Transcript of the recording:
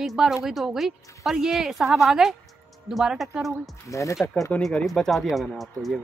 एक बार हो गई तो हो गई, पर ये साहब आ गए, दोबारा टक्कर हो गई। मैंने टक्कर तो नहीं करी, बचा दिया मैंने आपको। ये।